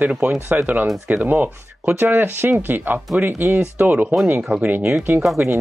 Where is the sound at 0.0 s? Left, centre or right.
Right.